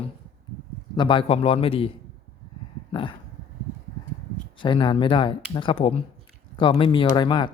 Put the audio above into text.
ระบายความร้อนไม่ดี นะ ใช้นานไม่ได้นะครับผม ก็ไม่มีอะไรมาก